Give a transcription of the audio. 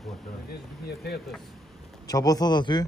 Qa po thot aty?